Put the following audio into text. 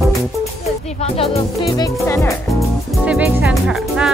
这个地方叫做 Civic Center。 Civic Center。那。